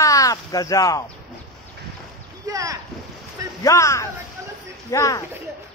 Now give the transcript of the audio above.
गजब। या।